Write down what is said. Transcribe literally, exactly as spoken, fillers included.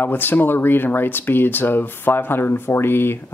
Uh, with similar read and write speeds of five hundred forty.